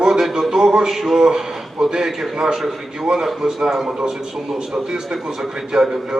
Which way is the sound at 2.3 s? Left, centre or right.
Centre.